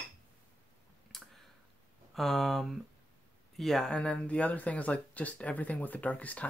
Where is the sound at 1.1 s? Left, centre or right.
Centre.